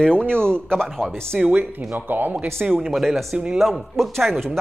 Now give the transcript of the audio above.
Nếu như các bạn hỏi về seal ấy thì nó có một cái seal, nhưng mà đây là seal ni lông. Bức tranh của chúng ta.